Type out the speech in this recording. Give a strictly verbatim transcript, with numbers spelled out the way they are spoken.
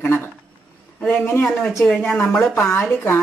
അതെങ്ങനെയാണെന്ന് വെച്ച് കഴിഞ്ഞാൽ നമ്മൾ പാല് കാ.